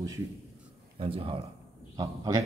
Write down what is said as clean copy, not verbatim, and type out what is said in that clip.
去，这样就好了。好，OK。